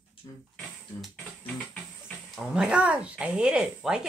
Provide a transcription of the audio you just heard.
Oh my gosh, I hate it. Why can't